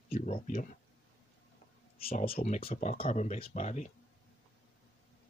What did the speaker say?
Europium, which also makes up our carbon-based body.